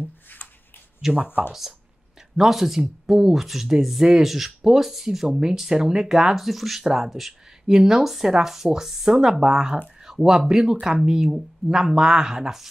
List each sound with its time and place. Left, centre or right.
1.1 s speech: right
2.3 s speech: centre